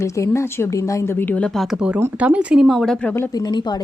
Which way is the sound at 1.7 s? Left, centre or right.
Centre.